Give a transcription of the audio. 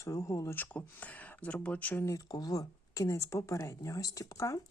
Свою голочку з робочою нитку в кінець попереднього стібка.